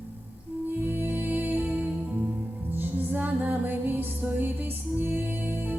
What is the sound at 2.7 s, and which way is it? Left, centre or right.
Music, right.